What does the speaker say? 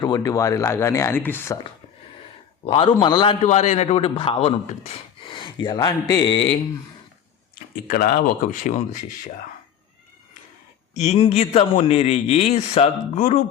వారిలాగానే అనిపిస్తారు. వారు మనలాంటి వారైనటువంటి భావన ఉంటుంది. ఎలా అంటే ఇక్కడ ఒక విషయం ఉంది శిష్య, ఇంగితము నెరిగి సద్గురు.